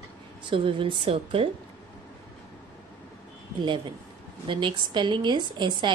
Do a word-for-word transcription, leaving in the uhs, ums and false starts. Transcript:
So we will circle eleven. The next spelling is S I.